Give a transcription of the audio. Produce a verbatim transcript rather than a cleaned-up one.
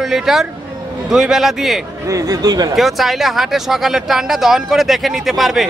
Litre দুই বেলা দিয়ে। জি জি দুই বেলা। কেউ চাইলে হাটে সকালের টানটা দহন করে দেখে নিতে পারবে।